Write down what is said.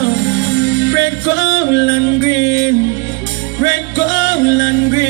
Red, gold and green. Red, gold and green.